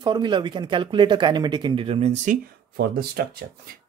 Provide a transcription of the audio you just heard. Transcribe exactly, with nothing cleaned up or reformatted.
Formula, we can calculate a kinematic indeterminacy for the structure.